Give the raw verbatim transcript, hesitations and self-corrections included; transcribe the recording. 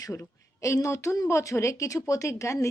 শুরু। এই নতুন বছরে কিছু প্রতিজ্ঞা।